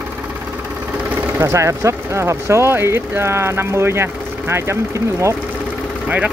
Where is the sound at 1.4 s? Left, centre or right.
Right.